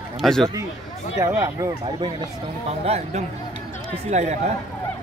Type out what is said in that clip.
हजुर। सिकायो हाम्रो भाइ बहिनीहरूलाई सिकाउनु पाउँदा एकदम खुसी लागिरहेको।